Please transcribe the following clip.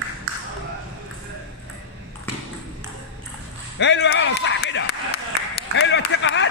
حلو يا ولد، صح كده، حلو الثقة.